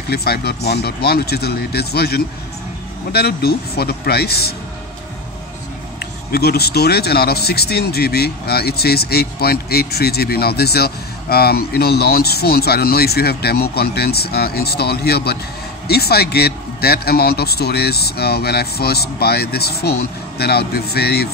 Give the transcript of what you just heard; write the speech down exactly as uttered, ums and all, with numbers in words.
five point one point one, which is the latest version, but that'll do for the price. We go to storage, and out of sixteen G B, uh, it says eight point eight three G B. Now this is a um, you know launch phone, so I don't know if you have demo contents uh, installed here, but if I get that amount of storage uh, when I first buy this phone, then I would be very